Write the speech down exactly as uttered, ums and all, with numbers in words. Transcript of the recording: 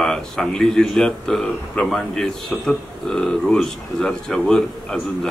सांगली जिल्ह्यात प्रमाण जे सतत रोज हजारच्या वर अजून.